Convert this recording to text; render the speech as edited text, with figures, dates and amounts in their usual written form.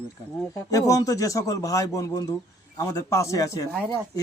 এ পর্যন্ত যে সকল ভাই বোন বন্ধু আমাদের পাশে আছেন।